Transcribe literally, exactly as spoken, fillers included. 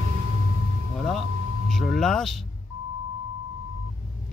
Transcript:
Voilà, je lâche.